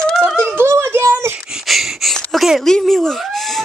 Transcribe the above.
Something blue again! Okay, leave me alone.